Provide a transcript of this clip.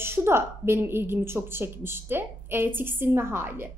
Şu da benim ilgimi çok çekmişti. Tiksinme hali.